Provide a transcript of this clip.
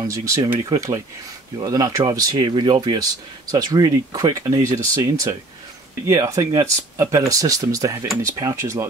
You can see them really quickly. You've got the nut drivers here, really obvious. So it's really quick and easy to see into. Yeah, I think that's a better system, is to have it in these pouches like